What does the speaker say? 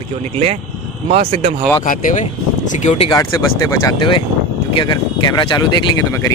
की ओर निकले, मस्त एकदम हवा खाते हुए, सिक्योरिटी गार्ड से बचते बचाते हुए, क्योंकि अगर कैमरा चालू देख लेंगे तो मैं।